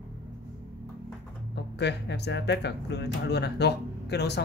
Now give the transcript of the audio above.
Ok, em sẽ test cả đường điện thoại luôn này. Rồi, kết nối xong.